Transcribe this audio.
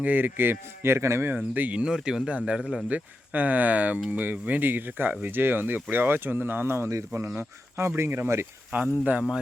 இருக்குது. ஏற்கனவே வந்து இன்னொருத்தி வந்து அந்த இடத்துல வந்து வேண்டிக்கிட்டு இருக்கா, விஜயை வந்து எப்படியாச்சும் வந்து நான் தான் வந்து இது பண்ணணும் அப்படிங்கிற மாதிரி. அந்த மாதிரி.